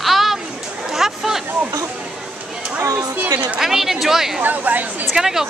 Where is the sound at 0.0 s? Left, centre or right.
Centre.